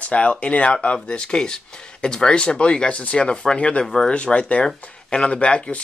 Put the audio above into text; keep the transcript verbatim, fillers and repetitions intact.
Style in and out of this case. It's very simple. You guys can see on the front here the Verse right there, and on the back you'll see